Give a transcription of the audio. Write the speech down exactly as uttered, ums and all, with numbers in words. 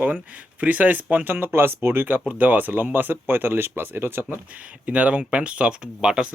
পাবেন। Free size পঞ্চান্ন plus বডির কাপড় দেওয়া আছে, লম্বা আছে পঁয়তাল্লিশ প্লাস। এটা হচ্ছে আপনার ইনার এবং pant, soft butter.